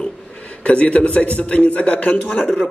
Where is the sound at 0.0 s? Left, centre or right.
Centre.